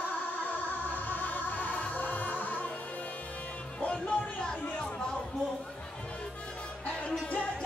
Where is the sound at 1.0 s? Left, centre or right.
Left.